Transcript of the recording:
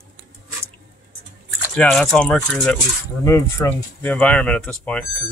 Yeah, that's all mercury that was removed from the environment at this point, because